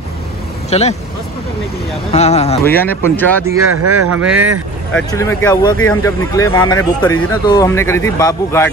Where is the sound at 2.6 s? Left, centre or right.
Centre.